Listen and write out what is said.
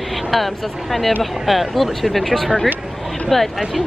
So it's kind of a little bit too adventurous for our group. But I do